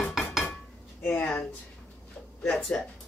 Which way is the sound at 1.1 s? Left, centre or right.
Left.